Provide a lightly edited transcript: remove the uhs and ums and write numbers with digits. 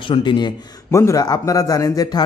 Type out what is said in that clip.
ভার্সনটি নিয়ে। বন্ধুরা, আপনারা জানেন যে